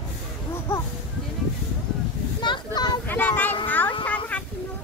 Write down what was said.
Aber beim Rauschen hat sie nur.